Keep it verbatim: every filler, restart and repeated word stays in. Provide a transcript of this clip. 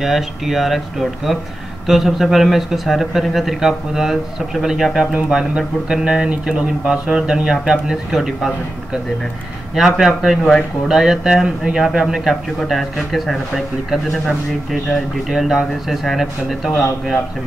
T R X dot com. तो सबसे पहले मैं इसको साइन अप करने का तरीका आपको बता। सबसे पहले यहाँ पे आपने mobile number put करना है, नीचे login password, then यहाँ पे आपने security password put कर देना है। यहाँ पे आपका इनवाइट कोड आ जाता है। यहाँ पे आपने कैप्चा को अटैच करके साइन अप पर क्लिक कर देना है। मैं अपनी डिटेल डाल के इसे साइन अप कर लेता हूँ और आगे आपसे।